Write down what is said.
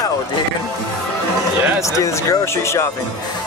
Dude. Yeah, let's do this grocery shopping.